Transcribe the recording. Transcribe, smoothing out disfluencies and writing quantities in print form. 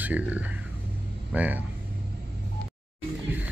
Here, man.